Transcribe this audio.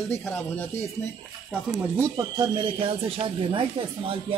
जल्दी ख़राब हो जाती है। इसमें काफ़ी मजबूत पत्थर, मेरे ख्याल से शायद ग्रेनाइट का इस्तेमाल किया।